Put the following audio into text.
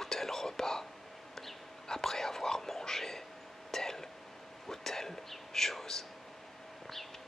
Tel repas, après avoir mangé telle ou telle chose.